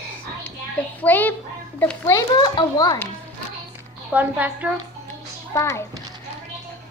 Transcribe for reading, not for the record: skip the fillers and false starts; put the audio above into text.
The flavor a 1. Fun factor? 5.